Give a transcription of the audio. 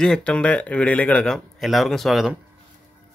ഹെക്ടറിന്റെ വീഡിയോയിലേക്ക് കിടക്കാം. എല്ലാവർക്കും സ്വാഗതം.